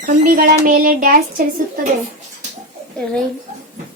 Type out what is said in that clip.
ಕಂಬಿಗಳ ಮೇಲೆ ಡ್ಯಾಶ್ ಚಲಿಸುತ್ತದೆ. ರೈಲು.